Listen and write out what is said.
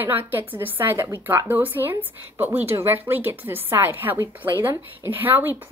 Not get to decide that we got those hands, but we directly get to decide how we play them and how we